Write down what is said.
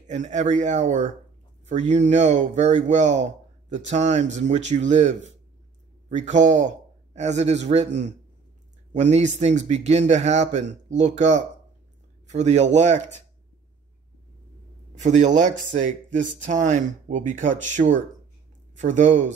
and every hour, for you know very well the times in which you live. Recall, as it is written, when these things begin to happen, look up, for the elect's sake, this time will be cut short. For those